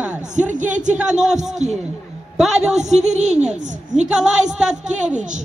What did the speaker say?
Сергей Тихановский, Павел Северинец, Николай Статкевич.